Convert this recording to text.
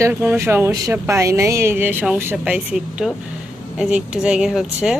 কোনো সমস্যা পাই নাই, এই যে সমস্যা পাইছি একটু, এই যে একটু জায়গায় হচ্ছে।